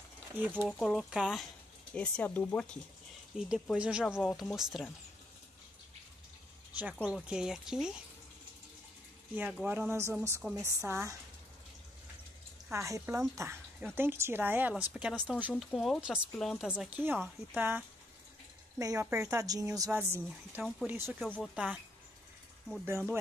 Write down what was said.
E vou colocar esse adubo aqui. E depois eu já volto mostrando. Já coloquei aqui. E agora nós vamos começar a replantar. Eu tenho que tirar elas porque elas estão junto com outras plantas aqui, ó. E tá meio apertadinho os vasinhos. Então, por isso que eu vou tá mudando.